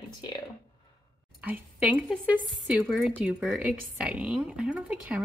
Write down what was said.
Too. I think this is super duper exciting. I don't know if the camera